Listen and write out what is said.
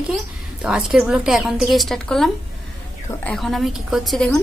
তো আজকের ব্লগটা এখন থেকে স্টার্ট করলাম। তো এখন আমি কি করছি দেখুন।